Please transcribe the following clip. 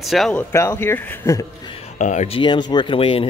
Sal, pal here. Our GM's working away in